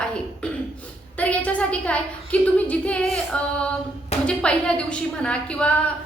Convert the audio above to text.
आहे. तर याच्यासाठी काय की तुम्ही जिथे म्हणजे पहिल्या दिवशी म्हणा किंवा